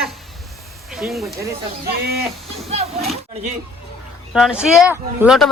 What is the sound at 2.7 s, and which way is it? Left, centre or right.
Speech, centre.